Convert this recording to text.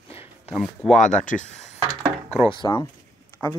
Tam kłada czy krosa. A wy